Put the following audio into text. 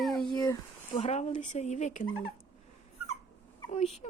Її погралися і викинули. Ой,